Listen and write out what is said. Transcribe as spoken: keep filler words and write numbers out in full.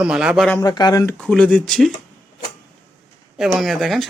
Normal. আবার আমরা current খুলে দিচ্ছি এবং এ দেখেন।